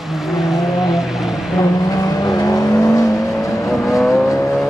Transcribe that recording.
(no speech)